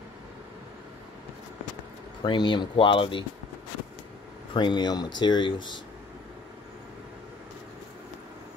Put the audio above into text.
Premium quality, premium materials.